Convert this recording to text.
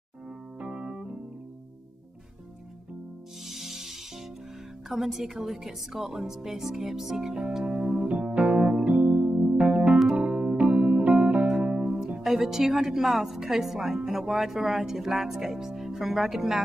Shh. Come and take a look at Scotland's best kept secret. Over 200 miles of coastline and a wide variety of landscapes, from rugged mountains.